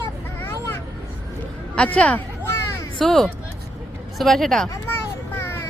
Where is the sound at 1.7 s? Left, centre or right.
Centre.